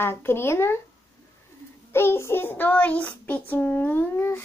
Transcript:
Crina. Tem esses dois pequenininhos.